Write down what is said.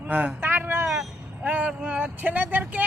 তার ছেলেদেরকে।